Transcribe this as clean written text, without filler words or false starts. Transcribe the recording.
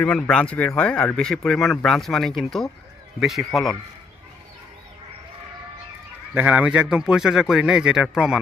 পরিমাণ ব্রাঞ্চ বের হয়, আর বেশি পরিমাণ ব্রাঞ্চ মানে কিন্তু বেশি ফলন। দেখেন আমি যে একদম পরিচর্যা করি নাই, যেটার প্রমাণ।